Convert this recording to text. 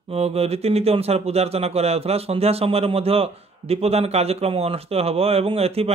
ରୀତିନୀତି ଅନୁସାରେ ପୂଜାର୍ଚ୍ଚନା କରାଯାଉଥିଲା। ସନ୍ଧ୍ୟା ସମୟରେ ମଧ୍ୟ ଦୀପଦାନ କାର୍ଯ୍ୟକ୍ରମ ଅନୁଷ୍ଠିତ ହେବ ଏବଂ ଏଥିପାଇଁ।